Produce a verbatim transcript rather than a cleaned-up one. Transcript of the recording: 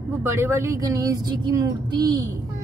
वो बड़े वाली गणेश जी की मूर्ति।